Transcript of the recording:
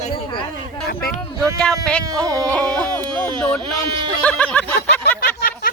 ดูแก้วเป๊ก โอ้โห ลูกดูดนม